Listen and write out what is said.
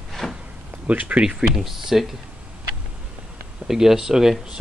Looks pretty freaking sick, I guess. Okay, so.